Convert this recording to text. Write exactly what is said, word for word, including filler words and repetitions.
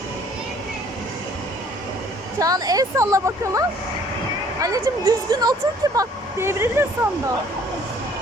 Çağan, el salla bakalım. Anneciğim, düzgün otur ki bak devrilir sandal.